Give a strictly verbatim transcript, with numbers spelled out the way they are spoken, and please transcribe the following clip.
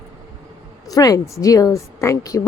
Friends, dears, thank you.